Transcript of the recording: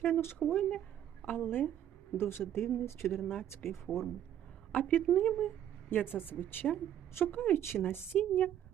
Ж, хвойне, але дуже дивний з чудернацької форми. А під ними, як зазвичай, шукаючи насіння,